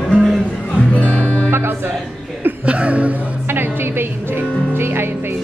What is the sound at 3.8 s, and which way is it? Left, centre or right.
Speech, right.